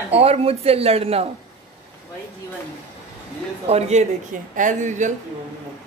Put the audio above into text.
और मुझसे लड़ना, वही जीवन है। और ये देखिए एज यूजुअल।